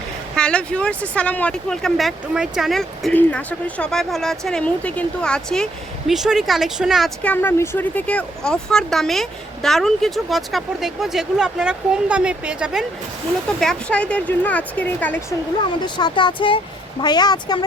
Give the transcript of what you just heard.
Hello viewers, আসসালামু আলাইকুম, welcome back to my channel. আশা করি সবাই ভালো আছেন। এই মুহূর্তে কিন্তু আছি মিশরি কালেকশনে। আজকে আমরা মিশরি থেকে অফার দামে দারুণ কিছু গজ কাপড় দেখব, যেগুলো আপনারা কম দামে পেয়ে যাবেন। মূলত ব্যবসায়ীদের জন্য আজকের এই কালেকশনগুলো। আমাদের সাথে আছে ভাইয়া। আজকে আমরা